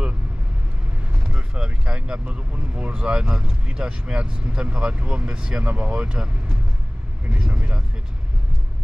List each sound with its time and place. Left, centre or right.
1.2 s speech: centre